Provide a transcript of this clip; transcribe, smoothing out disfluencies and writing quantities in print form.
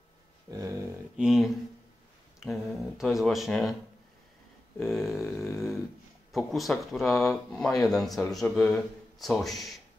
I to jest właśnie pokusa, która ma jeden cel, żeby coś.